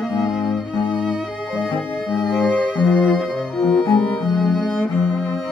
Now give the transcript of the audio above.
(no speech)